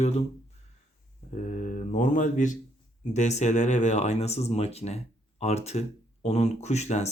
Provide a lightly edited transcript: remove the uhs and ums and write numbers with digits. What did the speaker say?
Normal bir DSLR veya aynasız makine artı onun kuş lensi.